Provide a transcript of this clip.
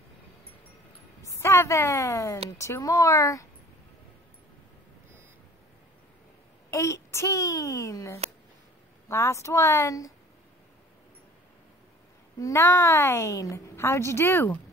7. Two more. 18. Last one. 9. How'd you do?